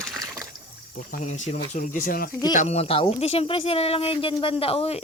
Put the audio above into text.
Putang ina, sino magsunog dyan? Sino nakikita mo ang tao? Hindi, syempre sila lang yan dyan banda. Oh.